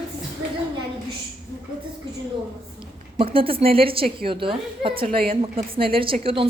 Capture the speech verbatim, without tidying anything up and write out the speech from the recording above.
Mıknatısların yani güç, mıknatıs gücünde olması. Mıknatıs neleri çekiyordu? Hatırlayın. Mıknatıs neleri çekiyordu? Onu